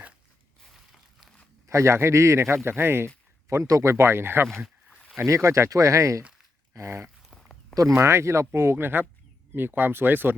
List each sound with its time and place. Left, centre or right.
1.6 s a man's voice: right
2.6 s speech: right
3.5 s speech: right
4.6 s a sound: centre
5.2 s speech: right
6.8 s speech: right
7.3 s a sound: centre
7.9 s speech: right